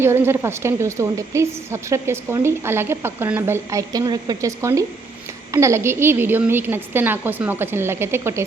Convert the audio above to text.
ఎవరైనా సరే first time చూస్తూ ఉంటే ప్లీజ్ సబ్స్క్రైబ్ చేసుకోండి. అలాగే పక్కనున్న bell icon activate చేసుకోండి. అండ్ అలాగే ఈ వీడియో మీకు నచ్చితే నా కోసం ఒక చిన్న లైక్ అయితే కొట్టేసి.